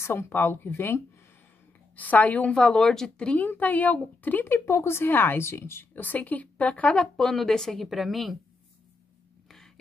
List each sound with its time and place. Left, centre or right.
0.0 s speech: left
2.0 s a woman's voice: left
2.5 s speech: centre
3.3 s a woman's voice: left
4.5 s speech: left
7.2 s a woman's voice: centre